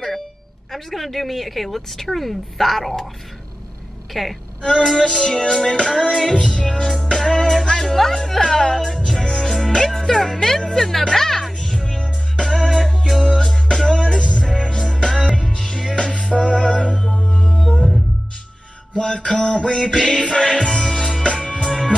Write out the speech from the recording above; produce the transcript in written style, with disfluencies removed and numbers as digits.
I'm just gonna do me. Okay, let's turn that off. Okay. I'm assuming I'm sure that I love the. It's their mints in the back. Why can't we be friends?